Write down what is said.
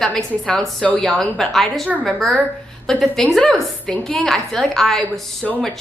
That makes me sound so young, but I just remember like the things that I was thinking. I feel like I was so